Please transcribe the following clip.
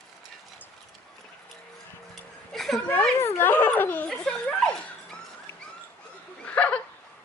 It's a race! It's a race!